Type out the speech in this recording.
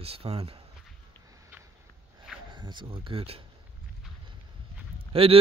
It's fine. That's all good. Hey dude.